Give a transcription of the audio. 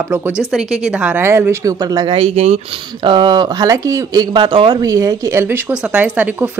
आप लोग को जिस तरीके की धाराएं एल्विश के ऊपर लगाई गई, हालांकि एक बात और भी है कि एल्विश को 27 तारीख को।